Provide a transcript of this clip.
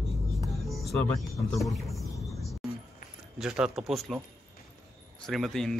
चला बाय, नंतर बोलतो. जस्ट आत्ता पोचलो श्रीमती.